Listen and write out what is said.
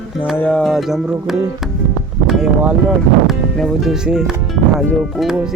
ને અહીંયા જમરૂકડી, અહીંયા વાલણ ને બધું છે. આ જો કૂવો છે.